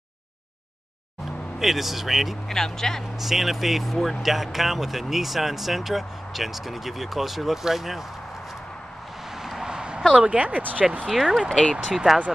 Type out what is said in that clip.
Hey, this is Randy. And I'm Jen. SantaFeFord.com with a Nissan Sentra. Jen's going to give you a closer look right now. Hello again, it's Jen here with a 2000.